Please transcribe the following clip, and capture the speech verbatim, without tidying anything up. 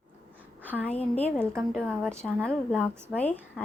Hi అండి, welcome to our channel vlogs by.